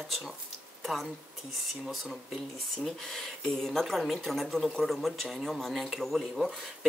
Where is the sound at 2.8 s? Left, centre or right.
Centre.